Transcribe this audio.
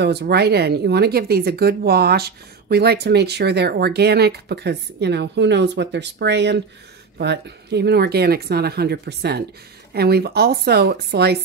Those right in. You want to give these a good wash. We like to make sure they're organic because, you know, who knows what they're spraying, but even organic's not 100%. And we've also sliced